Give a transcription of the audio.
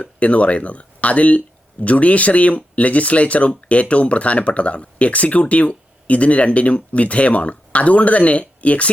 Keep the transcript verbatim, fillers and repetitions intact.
എന്ന് പറയുന്നത്. അതിൽ ജുഡീഷ്യറിയും ലെജിസ്ലേച്ചറും ഏറ്റവും പ്രധാനപ്പെട്ടതാണ്. എക്സിക്യൂട്ടീവ് ഇതിന് രണ്ടിനും വിധേയമാണ്. അതുകൊണ്ട് തന്നെ എക്സി.